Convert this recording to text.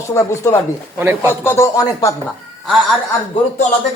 সবাই বুঝতে পারবি অনেক কত কত অনেক পাতলা। আর আর আর গরুর তলা।